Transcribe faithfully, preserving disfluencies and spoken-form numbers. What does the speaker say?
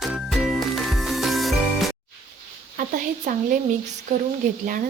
आता हे चांगले मिक्स करून घेतल्यानंतर.